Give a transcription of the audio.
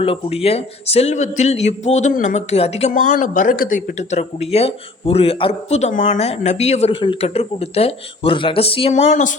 கொள்ளக்கூடிய, செல்வத்தில் எப்போதும் நமக்கு அதிகமான பரக்கத்தை பெற்றுத்தரக்கூடிய ஒரு அற்புதமான நபியவர்கள் கற்றுக் கொடுத்த ஒரு ரகசியமான.